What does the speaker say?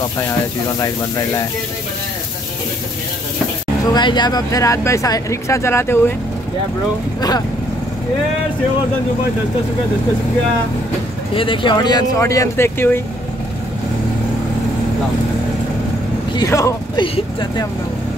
अपना यहाँ Schezwan rice बन रहा है। तो गाइस यहाँ पे अपने रात भाई रिक्शा चलाते हुए। क्या ब्रो? ये सेवर्धन जो भाई 10-10 रुपया 10-10 रुपया। ये देखिए ऑडियंस देखती हुई। क्यों जाते हम लोग।